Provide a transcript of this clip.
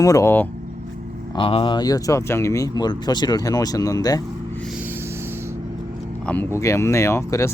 으로 이 조합장님이 뭘 표시를 해 놓으셨는데 아무 그게 없네요. 그래서.